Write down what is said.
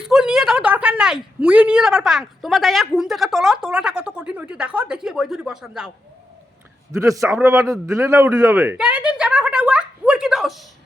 School নিয়ে যাওয়ার দরকার নাই, মুইয়ে নিয়ে যাবার পাং। তোমার দাইয়া ঘুম থেকে তোলো, তোলাটা কত কঠিন ওইটি দেখো, দেখিয়ে বই ধরি বসান যাও। দুটো চাপড়া বাটা দিলে না উঠে যাবে। কেন দিন যাবার হটা উয়া, ওর কি দোষ?